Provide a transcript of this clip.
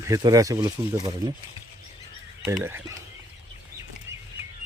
ভেতরে আছে বলে তুলতে পারেনি। এই দেখেন।